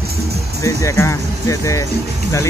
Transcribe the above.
Desde acá, desde la